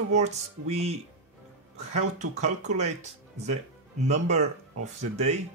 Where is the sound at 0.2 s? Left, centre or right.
Right.